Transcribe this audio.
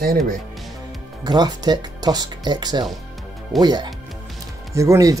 Anyway, Graphtec Tusk XL. Oh yeah. You're going to need